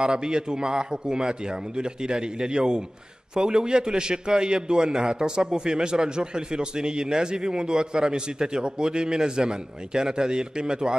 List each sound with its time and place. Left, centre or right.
0.0 s a man's voice: right